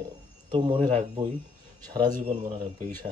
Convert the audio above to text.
তো মনে রাখবোই, সারা জীবন মনে রাখবো এই।